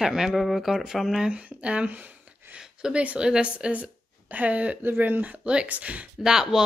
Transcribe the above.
Can't remember where we got it from now. So basically this is how the room looks. That wall.